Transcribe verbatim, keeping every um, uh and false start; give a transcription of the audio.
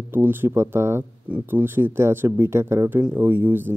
তুলসী পাতা, তুলসীতে আছে beta carotene ও eugenol.